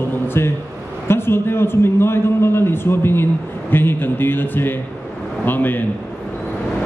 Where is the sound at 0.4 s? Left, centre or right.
Left.